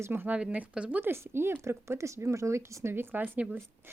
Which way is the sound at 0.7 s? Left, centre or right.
Centre.